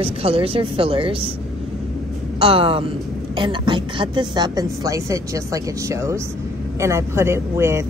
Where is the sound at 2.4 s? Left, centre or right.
Centre.